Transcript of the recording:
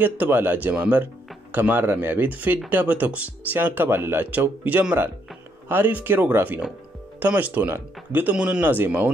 ለየት ባለ አጀማመር ከማረሚያ ቤት ፌዳ በተኩስ ሲያንከባልላቸው ይጀምራል። አሪፍ choreography ነው፣ ተመችቶናል። ግጥሙንና ዜማውን።